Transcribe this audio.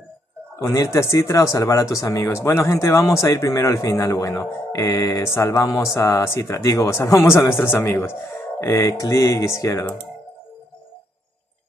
Unirte a Citra o salvar a tus amigos. Bueno, gente, vamos a ir primero al final. Bueno, salvamos a Citra. Digo, salvamos a nuestros amigos. Clic izquierdo.